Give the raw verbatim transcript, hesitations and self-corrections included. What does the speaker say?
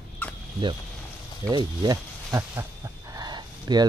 लो ए ये। पेड़।